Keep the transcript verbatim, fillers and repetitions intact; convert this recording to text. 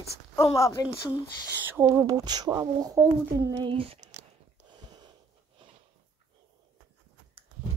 I'm having some horrible trouble holding these.